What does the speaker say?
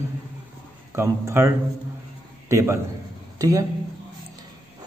Comfortable, ठीक है।